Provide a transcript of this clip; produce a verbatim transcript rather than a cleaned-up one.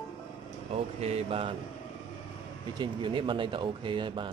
OK បាទវាចេញរបៀបនេះបានន័យថា OK ហើយបាទ។